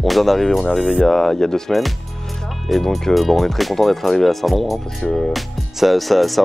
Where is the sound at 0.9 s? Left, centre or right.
Centre.